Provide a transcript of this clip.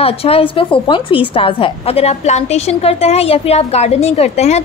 अच्छा है, इस पे 4.3 स्टार्स है। अगर आप प्लांटेशन करते हैं या फिर आप गार्डनिंग करते हैं।